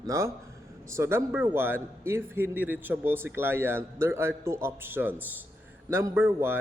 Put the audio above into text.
No? So number one, if hindi reachable si client, there are two options. Number one,